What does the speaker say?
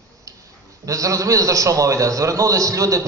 Ви зрозуміли, за що мова йде? Звернулись люди.